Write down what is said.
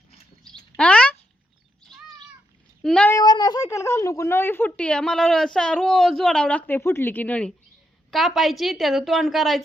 हा, नळीवर ना सायकल घाल नको, नळी फुटती. मला रोज जोडावं लागते. फुटली की नळी कापायची, त्याचं तोंड करायचं.